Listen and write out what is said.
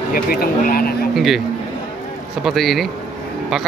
Ya 7 bulanan. Nggih. Seperti ini.